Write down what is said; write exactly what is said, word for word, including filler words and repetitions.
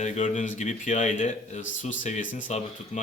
Gördüğünüz gibi P I ile su seviyesini sabit tutmak.